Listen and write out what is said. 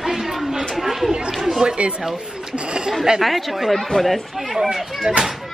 What is health? I had Chick-fil-A before this.